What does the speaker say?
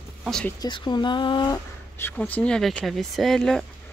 Ensuite, qu'est-ce qu'on a? Je continue avec la vaisselle.